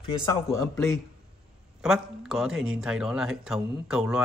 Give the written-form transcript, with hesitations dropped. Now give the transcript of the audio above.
Phía sau của ampli, các bác có thể nhìn thấy đó là hệ thống cầu loa.